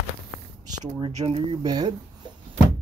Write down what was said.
Storage under your bed.